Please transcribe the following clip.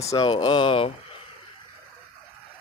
So,